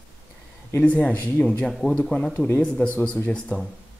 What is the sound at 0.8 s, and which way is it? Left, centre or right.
Speech, left.